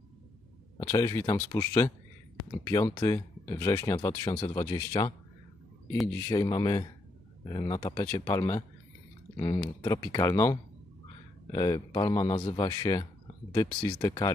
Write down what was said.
Cześć, witam z Puszczy. 5 września 2020 i dzisiaj mamy na tapecie palmę tropikalną. Palma nazywa się Dypsis.